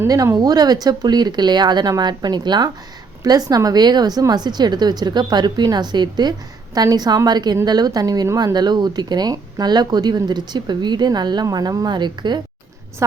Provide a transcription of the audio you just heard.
வந்து நம்ம ஊற வச்ச புளி இருக்கு இல்லையா, அதை நம்ம ஆட் பண்ணிக்கலாம். ப்ளஸ் நம்ம வேக வச்சு மசிச்சு எடுத்து வச்சுருக்க பருப்பையும் நான் சேர்த்து தண்ணி சாம்பாருக்கு எந்த அளவு தண்ணி வேணுமோ அந்த அளவு ஊற்றிக்கிறேன். நல்லா கொதி வந்துருச்சு. இப்போ வீடு நல்லா மணமாக இருக்குது.